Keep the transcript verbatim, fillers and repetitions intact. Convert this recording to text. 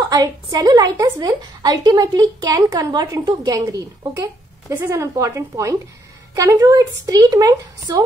Cellulitis will ultimately can convert into gangrene. Okay, this is an important point. Coming to its treatment, so